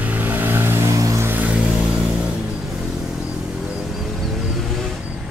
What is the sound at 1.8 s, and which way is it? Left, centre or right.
Vehicle, centre.